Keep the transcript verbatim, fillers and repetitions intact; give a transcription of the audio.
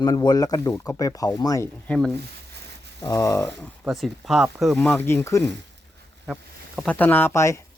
มันวนแล้วก็ดูดเข้าไปเผาไหม้ให้มัน เอ่อประสิทธิภาพเพิ่มมากยิ่งขึ้น ครับก็พัฒนาไป